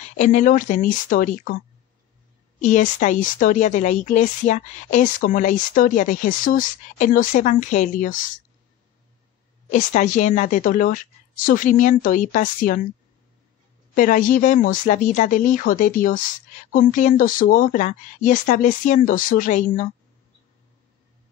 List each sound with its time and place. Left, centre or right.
0.2 s speech: left
2.6 s speech: left
9.7 s speech: left
13.9 s speech: left